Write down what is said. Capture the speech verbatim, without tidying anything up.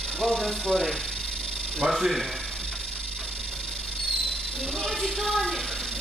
Голден скорый. Пошли. Титаник.